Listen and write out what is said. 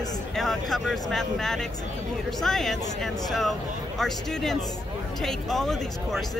Covers mathematics and computer science, and so our students take all of these courses.